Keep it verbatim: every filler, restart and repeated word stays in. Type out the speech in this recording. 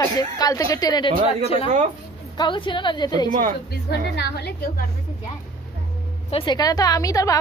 আছে, কাল থেকে টেনে টেনে যাচ্ছে না, কাউকে চেনে না, যেতে চাইছে। চব্বিশ ঘন্টা না হলে কেউ কারোর কাছে যায়? তো সেখানে তো আমি তার বাবা।